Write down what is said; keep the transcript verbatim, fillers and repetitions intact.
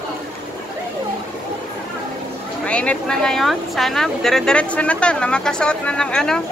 Mainit na ngayon. Sana dire-diretso na to na makasuot na ng ano.